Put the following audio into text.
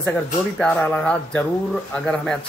अगर जो भी प्यार आ रहा, जरूर अगर हमें अच्छा।